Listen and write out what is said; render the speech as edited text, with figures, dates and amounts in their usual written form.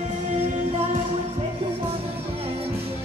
I would take you on the.